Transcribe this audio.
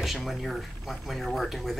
When you're working with